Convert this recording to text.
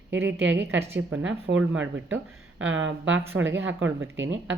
ಈ ರೀತಿಯಾಗಿ ಕರ್ಚೀಪನ್ನು ಫೋಲ್ಡ್ ಮಾಡಿಬಿಟ್ಟು ಬಾಕ್ಸ್ ಒಳಗೆ ಹಾಕ್ಕೊಳ್ಬಿಡ್ತೀನಿ.